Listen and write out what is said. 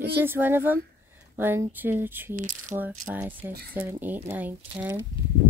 Is this one of them? 1, 2, 3, 4, 5, 6, 7, 8, 9, 10.